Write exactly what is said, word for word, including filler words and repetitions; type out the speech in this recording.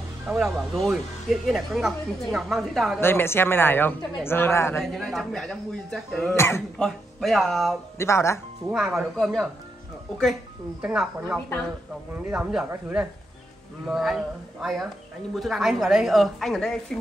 Xong bắt đầu bảo rồi, yên yên là con Ngọc, chị Ngọc mang giấy tờ. Đây mẹ xem cái này không? Dơ ra đây. Chắc mẹ chắc vui chắc ừ. Thôi bây giờ đi vào đã. Chú Hòa vào nấu cơm nhá. Ok. Cái Ngọc còn Ngọc Ngọc đi tắm rửa các thứ đây. Mà anh, anh á? Anh đi mua thức ăn. Anh ở đây, ờ anh ở đây.